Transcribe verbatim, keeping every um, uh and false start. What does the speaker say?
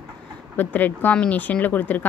With red காம்பினேஷனில் கொடுத்துருக்காங்க.